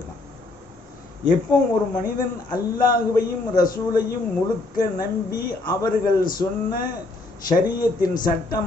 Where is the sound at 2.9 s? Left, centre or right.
Left.